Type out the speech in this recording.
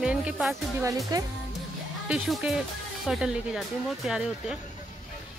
मैं इनके पास से दिवाली के टिश्यू के कर्टन लेके जाती हूँ, बहुत प्यारे होते हैं।